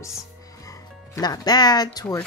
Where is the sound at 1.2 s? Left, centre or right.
Left.